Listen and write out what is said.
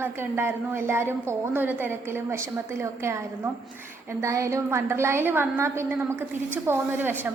ഒക്കെ ഉണ്ടായിരുന്നു. എല്ലാവരും പോകുന്നൊരു തിരക്കിലും വിഷമത്തിലും ഒക്കെ ആയിരുന്നു. എന്തായാലും വണ്ടർലായിൽ വന്നാൽ പിന്നെ നമുക്ക് തിരിച്ചു പോകുന്നൊരു വിഷമം.